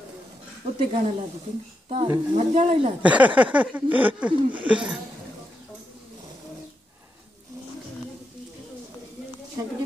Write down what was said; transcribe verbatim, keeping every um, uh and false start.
اتے گانا لا دتے دھار مجھاں والا ہی لا دتا۔